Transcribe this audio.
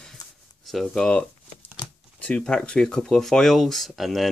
So I've got two packs with a couple of foils, and then